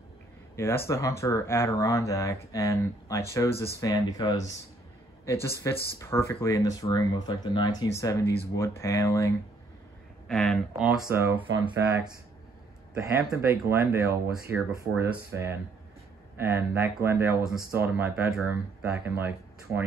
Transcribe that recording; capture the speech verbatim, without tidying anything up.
Yeah, that's the Hunter Adirondack, and I chose this fan because it just fits perfectly in this room with like the nineteen seventies wood paneling. And also, fun fact, the Hampton Bay Glendale was here before this fan, and that Glendale was installed in my bedroom back in like twenty.